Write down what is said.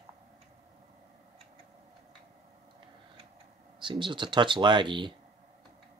Seems just a touch laggy.